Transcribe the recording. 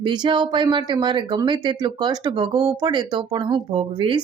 બીજા ઉપાય માટે મારે ગમે તેટલું કષ્ટ ભોગવવું પડે તો પણ હું ભોગવીશ.